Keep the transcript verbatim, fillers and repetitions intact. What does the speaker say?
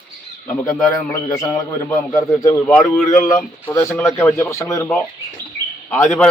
നമുക്കെന്തായാലും നമ്മുടെ വികസനങ്ങളൊക്കെ വരുമ്പോൾ നമുക്കറിയാം, തീർച്ചയായും ഒരുപാട് വീടുകളിലും പ്രദേശങ്ങളിലൊക്കെ വലിയ പ്രശ്നങ്ങൾ വരുമ്പോൾ ആദ്യം.